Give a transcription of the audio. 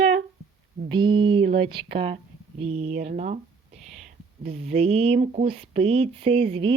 Білочка, вірно. Взимку спить цей звір.